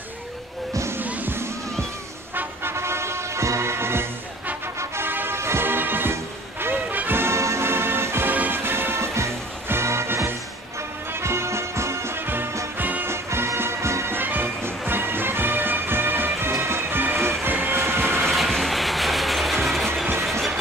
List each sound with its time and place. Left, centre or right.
2.7 s music: right
5.7 s music: right
7.2 s music: right
8.3 s music: right
12.7 s music: right
13.0 s music: right
14.1 s music: right
16.6 s music: right
17.2 s vehicle: right
18.2 s train: centre